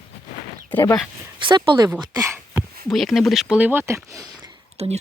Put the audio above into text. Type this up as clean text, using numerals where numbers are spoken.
Треба все поливати, бо як не будеш поливати, то